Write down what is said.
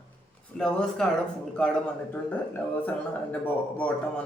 Lovers കാർഡും full കാർഡും വന്നിട്ടുണ്ട്. ലവേഴ്സാണ് അതിന്റെ ബോട്ടം.